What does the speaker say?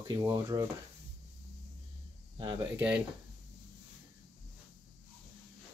Wardrobe, but again,